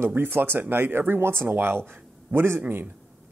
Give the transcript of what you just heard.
The reflux at night every once in a while, what does it mean?